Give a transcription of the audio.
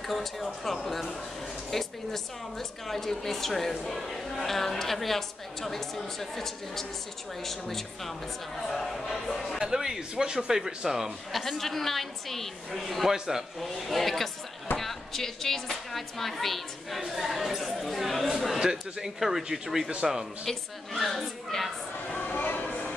Difficulty or problem, it's been the psalm that's guided me through, and every aspect of it seems to have fitted into the situation in which I found myself. Louise, what's your favourite psalm? 119. Why is that? Because Jesus guides my feet. Does it encourage you to read the Psalms? It certainly does, yes.